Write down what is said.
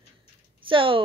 So,